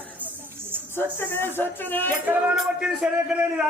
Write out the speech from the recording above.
సచ్చనే సచ్చనే. ఎక్కడ వాన కొట్టింది? సరే, ఎక్కడ?